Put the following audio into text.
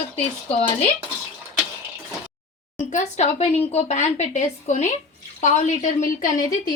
తీసుకోవాలి. ఇంకా స్టవ్ పైన ఇంకో ప్యాన్ పెట్టేసుకొని పావు లీటర్ మిల్క్ అనేది.